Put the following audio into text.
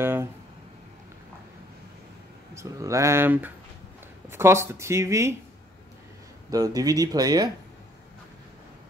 So the lamp, of course the TV, the DVD player.